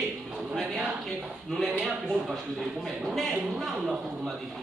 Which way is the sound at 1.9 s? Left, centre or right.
Centre.